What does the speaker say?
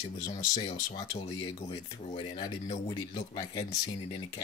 It was on sale, so I told her, yeah, go ahead and throw it in. I didn't know what it looked like. I hadn't seen it in the